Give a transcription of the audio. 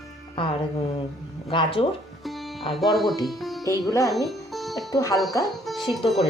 আর গাজর আর বরবটি, এইগুলো আমি একটু হালকা সিদ্ধ করে।